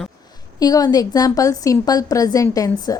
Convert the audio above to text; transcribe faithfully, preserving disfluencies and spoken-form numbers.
ಈಗ ಒಂದು example, simple present tense.